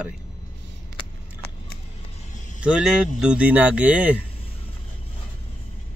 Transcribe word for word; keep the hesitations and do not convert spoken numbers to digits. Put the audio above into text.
তাইলে দুদিন আগে।